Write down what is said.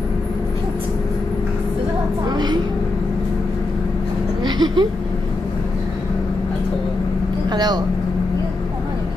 死都要炸。他头了。 Hello。